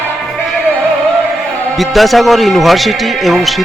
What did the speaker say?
Vidyasagar university এবং।